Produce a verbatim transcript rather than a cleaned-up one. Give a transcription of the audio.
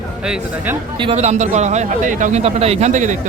এই যে দেখেন কিভাবে দাম দর করা হয় হাটে, এটাও কিন্তু আপনারা এখান থেকে দেখতে।